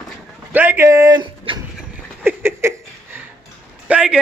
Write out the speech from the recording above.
Bacon! Bacon!